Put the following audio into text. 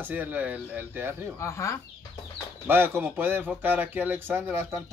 Sí, el de arriba. Ajá. Vaya, como puede enfocar aquí Alexander, están.